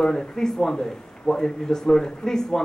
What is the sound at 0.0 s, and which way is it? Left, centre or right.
A man's voice, centre.